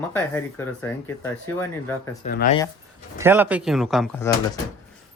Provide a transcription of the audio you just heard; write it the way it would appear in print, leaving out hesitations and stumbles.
મકાઈ હારી કરે છે, અંકિતા શિવાની રાખે છે અને અહીંયા થેલા પેકિંગનું કામકાજ ચાલે છે.